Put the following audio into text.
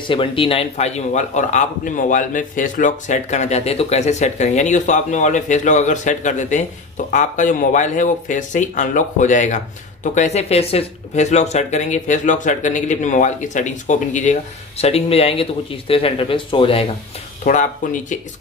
79 5G mobile और आप अपने मोबाइल में face lock set करना चाहते हैं तो कैसे सेट करेंगे। यानी दोस्तों आप अपने मोबाइल में फेस लॉक अगर सेट कर देते हैं तो आपका जो मोबाइल है वो फेस से ही अनलॉक हो जाएगा। तो कैसे face lock set करेंगे? Face lock set करने के लिए अपने मोबाइल की सेटिंग्स को ओपन कीजिएगा। सेटिंग्स में जाएंगे तो कुछ इस तरह से इंटरफेस शो हो जाएगा। थोड़ा आपको नीचे।